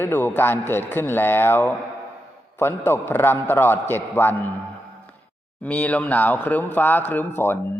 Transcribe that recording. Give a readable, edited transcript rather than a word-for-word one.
ฤดูกาลเกิดขึ้นแล้ว ฝนตกพรำตลอด7 วัน มีลมหนาวครึ้มฟ้าครึ้มฝน